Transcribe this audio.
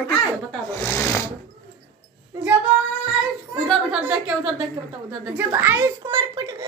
बता दो। जब आयुष कुमार उधर उधर देख के, उधर देख के बताओ, उधर देख। जब आयुष कुमार।